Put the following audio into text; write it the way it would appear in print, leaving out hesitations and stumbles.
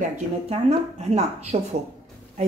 العجينة تاعنا هنا شوفوا.